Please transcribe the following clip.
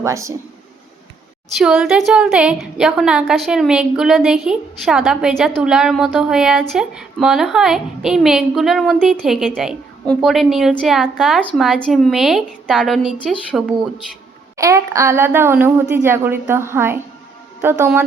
ভালোবাসে। চলতে চলতে যখন আকাশের মেঘগুলো দেখি সাদা পেঁজা তুলার মতো হয়ে আছে, মনে হয় এই মেঘগুলোর মধ্যেই থেকে যাই। উপরে নীলচে আকাশ, মাঝে মেঘ, তারও নিচে সবুজ, এক আলাদা অনুভূতি জাগরিত হয়। তো তোমাদের।